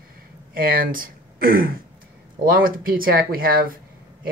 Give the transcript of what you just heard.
And along with the PTAC, we have